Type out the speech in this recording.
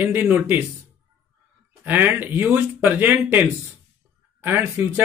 In the notice and used present tense and future.